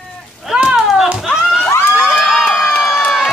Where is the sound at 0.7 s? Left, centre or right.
Centre.